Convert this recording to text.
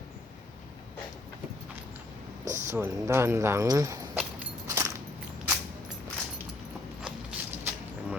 ส่วนด้านหลัง ประมา